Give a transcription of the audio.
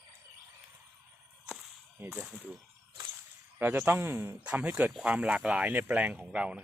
นี่จะให้ดู เราจะต้องทำให้เกิดความหลากหลายในแปลงของเรานะ